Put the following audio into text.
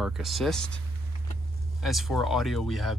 Park assist. As for audio, we have